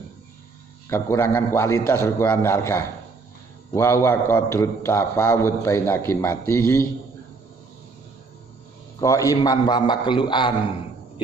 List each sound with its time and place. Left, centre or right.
0.8 s a man's voice: centre
9.0 s a man's voice: centre